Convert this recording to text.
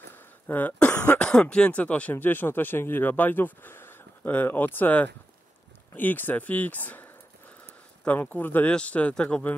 588 GB OC XFX. Tam kurde jeszcze tego bym